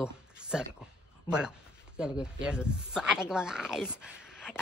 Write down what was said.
सारे को बोलो, सारे को गाइस।